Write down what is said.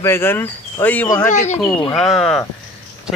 बैगन। और ये वहाँ देखो, हाँ।